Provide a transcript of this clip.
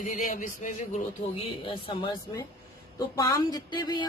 धीरे अब इसमें भी ग्रोथ होगी समर्स में। तो पाम जितने भी हैं।